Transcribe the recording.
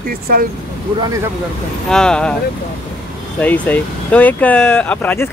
30 साल पुराने सब करते हैं। हाँ, सही सही। तो एक आप राजेश।